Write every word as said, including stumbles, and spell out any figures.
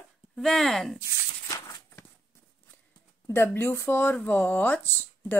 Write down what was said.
van. W for watch.